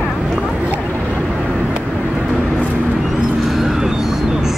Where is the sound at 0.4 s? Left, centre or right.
Right.